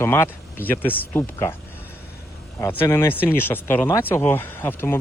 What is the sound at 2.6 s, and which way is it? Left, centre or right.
Speech, centre.